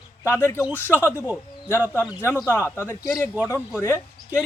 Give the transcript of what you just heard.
তাদেরকে উৎসাহ দেব যেন তারা তাদের কেরিয়ার গঠন করে।